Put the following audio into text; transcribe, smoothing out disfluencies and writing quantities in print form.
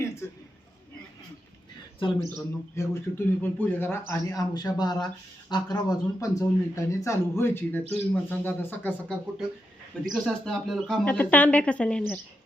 चला मित्रांनो, ह्या गोष्टी तुम्ही पण पूजा करा आणि आमुषा 12 11 वाजून 55 मिनिटांनी चालू व्हायची. नाही तुम्ही म्हणसान दादा सकाळ सकाळ कुठं, म्हणजे कसं असतं आपल्याला कामाला आता तांब्या कसा नेणार?